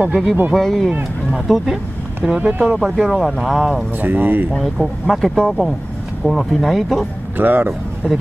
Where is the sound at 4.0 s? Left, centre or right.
Right.